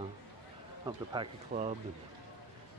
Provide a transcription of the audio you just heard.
Of the Packet Club and